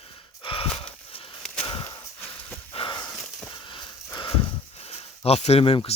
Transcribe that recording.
Aferin benim kızım.